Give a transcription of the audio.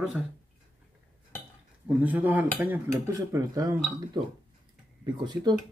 Con esos dos jalapeños que le puse, pero estaban un poquito picositos.